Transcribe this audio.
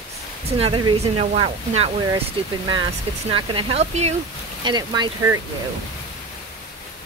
It's another reason to not wear a stupid mask. It's not going to help you, and it might hurt you.